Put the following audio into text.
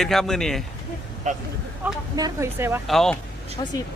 ครับมื้อนี้ แม่เคยเซวะ เอา เขาสิ